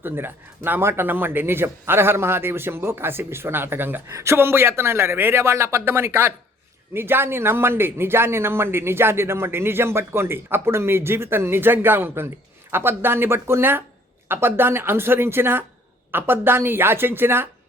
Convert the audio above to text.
వస్తుందిరా. నా మాట నమ్మండి, నిజం. హరహర మహాదేవ శంభో కాశీ విశ్వనాథ గంగ. శుభంబు యతనం. వేరే వాళ్ళ అబద్ధమని కాదు. నిజాన్ని నమ్మండి, నిజాన్ని నమ్మండి, నిజాన్ని నమ్మండి, నిజం పట్టుకోండి. అప్పుడు మీ జీవితం నిజంగా ఉంటుంది. అబద్ధాన్ని పట్టుకున్నా, అబద్ధాన్ని అనుసరించినా, అబద్ధాన్ని యాచించినా.